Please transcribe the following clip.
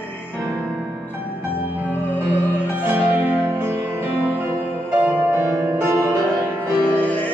To worship you. I came.